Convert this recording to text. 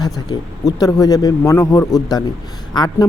থাকে? উত্তর হয়ে যাবে মনোহর উদ্যানে। 8।